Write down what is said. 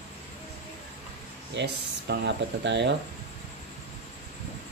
Yes, pang-apat na tayo.